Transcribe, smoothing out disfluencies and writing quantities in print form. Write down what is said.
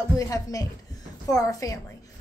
We have made for our family.